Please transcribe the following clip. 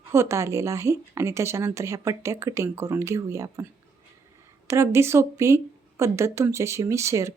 होत आलेला आहे आणि त्याच्यानंतर ह्या पट्ट्या कटिंग करून घेऊया आपण. तर अगदी सोपी पद्धत तुमच्याशी मी शेअर.